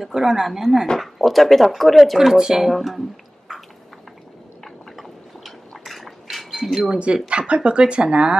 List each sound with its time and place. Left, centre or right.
0.0 s a woman's voice: centre
2.1 s a woman's voice: centre
2.7 s speech: centre
4.9 s liquid: centre
6.5 s a sound: centre
7.2 s speech: right